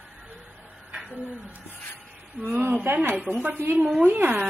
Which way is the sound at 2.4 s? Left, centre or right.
Right.